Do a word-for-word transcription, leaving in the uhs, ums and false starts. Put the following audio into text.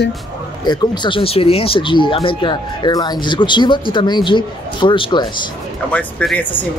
É, como que você está achando a experiência de American Airlines executiva e também de First Class? É uma experiência assim,